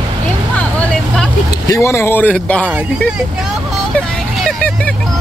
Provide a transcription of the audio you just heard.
He want to hold him back. He want to hold it back. Don't hold my hand.